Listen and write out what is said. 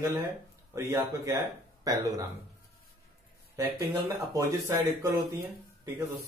है और ये आपका क्या है, पैरेललोग्राम है। रेक्टेंगल में opposite side equal होती है, ठीक है, तो।